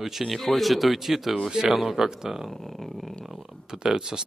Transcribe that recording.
Ученик хочет уйти, то его все равно как-то пытаются.